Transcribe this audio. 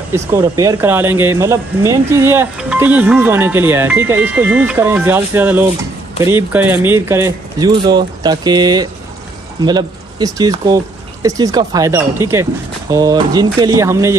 इसको रिपेयर करा लेंगे। मतलब मेन चीज़ ये है कि ये यूज़ होने के लिए है, ठीक है। इसको यूज़ करें ज़्यादा से ज़्यादा लोग, गरीब करें अमीर करें, यूज़ हो, ताकि मतलब इस चीज़ का फ़ायदा हो, ठीक है। और जिनके लिए हमने ये